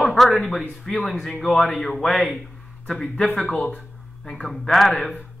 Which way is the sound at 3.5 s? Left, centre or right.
Left.